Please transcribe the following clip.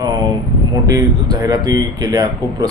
मोठी जाहिराती केल्या, खूप.